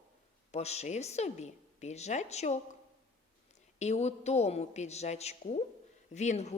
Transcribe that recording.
пошив собі піджачок. І у тому піджачку він